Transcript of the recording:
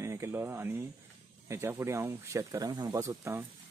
हें केल्लो. आनी हेच्या फुडें हांव शेतकारांक सांगपाक सोदतां.